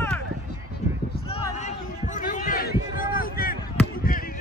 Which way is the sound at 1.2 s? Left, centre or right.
Left.